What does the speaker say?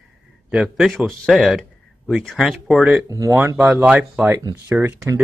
The official said, "We transported one by LifeFlight in serious condition.